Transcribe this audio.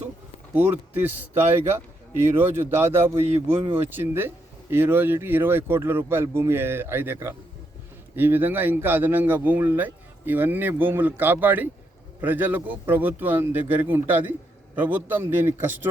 పూర్తి స్థాయిగా ఈరోజు దాదాపు ఈ భూమి వచ్చింది. ఈ రోజుకి 20 కోట్ల రూపాయల భూమి 5 ఎకరాలు. ఈ విధంగా ఇంకా అదనంగా భూములు ఉన్నాయి. ఇవన్నీ భూములు కాపాడి ప్రజలకు ప్రభుత్వం దగ్గరికి ఉంటుంది. ప్రభుత్వం దీని కష్టం.